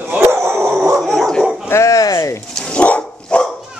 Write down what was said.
Hey!